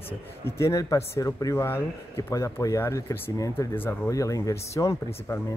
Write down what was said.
Y tiene el parcero privado que puede apoyar el crecimiento, el desarrollo, la inversión principalmente.